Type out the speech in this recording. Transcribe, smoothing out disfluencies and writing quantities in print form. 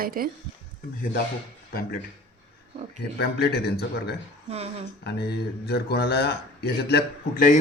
काय ते? हे दाखव पॅम्पलेट. हे पॅम्पलेट आहे त्यांचं बरं काय. आणि जर कोणाला याच्यातल्या कुठल्याही